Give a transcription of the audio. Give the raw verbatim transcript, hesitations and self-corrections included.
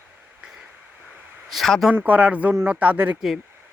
সাধন করার জন্য তাদেরকে।